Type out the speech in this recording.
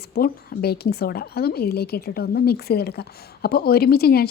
Spoon baking soda അതും ഇതിലേക്ക് ഇട്ടിട്ടൊന്ന് mix ചെയ്തെടുക്കുക. അപ്പോൾ ഒരുമിച്ച് ഞാൻ